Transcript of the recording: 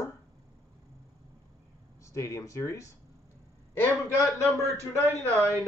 Stadium Series. And we've got number 299,